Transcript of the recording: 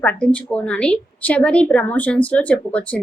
పట్టించుకోను అని శబరి ప్రమోషన్స్ లో చెప్పుకొచ్చింది.